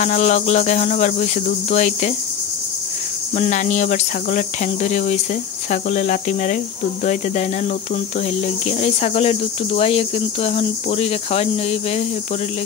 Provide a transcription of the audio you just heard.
আনার log log এখন আবার বইছে দুধ দোয়াইতে। মোর নানি আবার ছাগলের ঠ্যাং ধরে বইছে, ছাগলে লাথি মেরে দুধ দোয়াইতে দেয় না, নতুন তো হেললে গিয়ে। আর এই ছাগলের দুধ দোয়াইয়ে কিন্তু এখন পরিরে খাওয়াই নইবে, পরিরে।